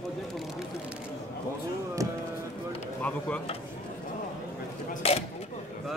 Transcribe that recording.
Bravo quoi?